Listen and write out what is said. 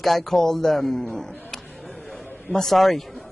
Guy called Masari.